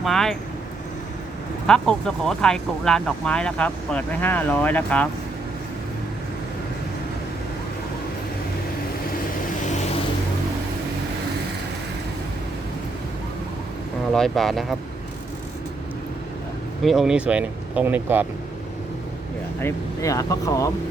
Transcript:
ไม้ พระกุสุโขทัยกุลานดอกไม้แล้วครับ เปิดไว้500แล้วครับ 500 บาทนะครับ นี่องค์นี้สวยเนี่ยองค์ในกรอบ เนี่ยอันนี้นี่เหรอพระขอม